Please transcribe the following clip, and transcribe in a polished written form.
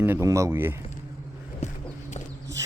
있는 농막 위에.